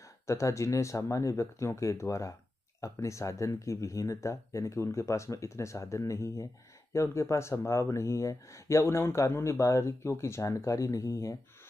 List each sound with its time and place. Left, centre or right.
0.3 s speech: left